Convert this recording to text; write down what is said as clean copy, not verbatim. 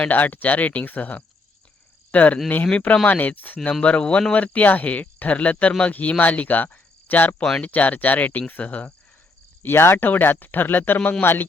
8च्या रेटिंगसह. तर नेहमीप्रमाणेच नंबर 1वरती आहे ठरलं तर मग ही मालिका 4.4च्या रेटिंगसह. या आठवड्यात ठरलं तर मग मालिका.